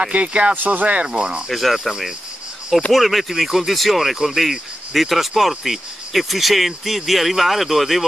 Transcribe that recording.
A che cazzo servono? Esattamente. Oppure mettimi in condizione con dei trasporti efficienti di arrivare dove devo.